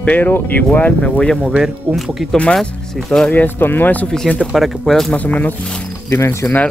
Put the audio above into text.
Pero igual me voy a mover un poquito más. Si todavía esto no es suficiente para que puedas más o menos dimensionar.